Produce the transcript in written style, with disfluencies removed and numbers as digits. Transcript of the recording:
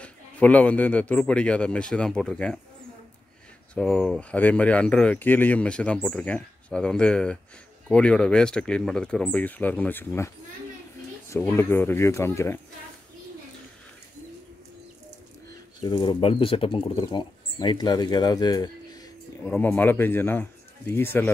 ஃபுல்லாக வந்து இந்த துருப்படிக்காத மெஷ்ஷு தான் போட்டிருக்கேன். ஸோ அதே மாதிரி அண்டர் கீழேயும் மெஷ்ஷு தான் போட்டிருக்கேன். ஸோ அதை வந்து கோழியோட வேஸ்ட்டை க்ளீன் பண்ணுறதுக்கு ரொம்ப யூஸ்ஃபுல்லாக இருக்கும்னு வச்சுக்கோங்களேன். ஸோ உள்ளுக்கு ஒரு வியூ காமிக்கிறேன். ஸோ இதுக்கு ஒரு பல்பு செட்டப்பும் கொடுத்துருக்கோம். நைட்டில் அதுக்கு ஏதாவது ரொம்ப மழை பெஞ்சுன்னா ஈசல்.